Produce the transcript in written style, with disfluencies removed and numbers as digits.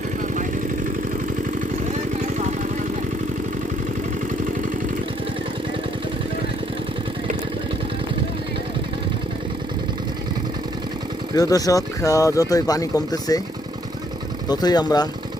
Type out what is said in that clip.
প্রিয় দর্শক, যতই পানি কমতেছে ততই আমরা